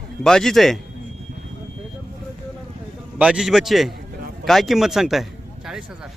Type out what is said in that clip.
बाजीच आहे, बाजीची बच्चे आहे. काय किंमत सांगताय? 40,000.